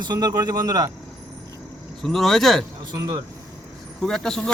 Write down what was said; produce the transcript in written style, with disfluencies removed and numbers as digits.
সুন্দর করেছে বন্ধুরা। সুন্দর হয়েছে, সুন্দর, খুব একটা সুন্দর।